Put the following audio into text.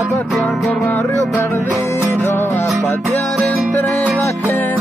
Patear por barrio perdido, a patear entre la gente.